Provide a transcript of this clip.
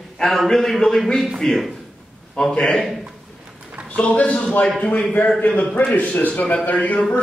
and a really, really weak field. Okay? So this is like doing work in the British system at their university.